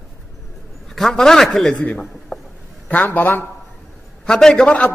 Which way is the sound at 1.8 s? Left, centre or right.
Centre.